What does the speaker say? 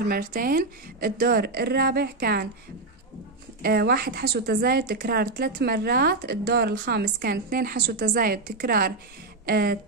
مرتين. الدور الرابع كان 1 حشو تزايد تكرار 3 مرات. الدور الخامس كان 2 حشو تزايد تكرار.